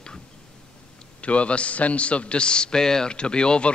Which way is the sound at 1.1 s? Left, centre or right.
Left.